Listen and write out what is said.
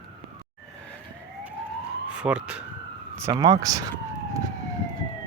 Ford C-Max.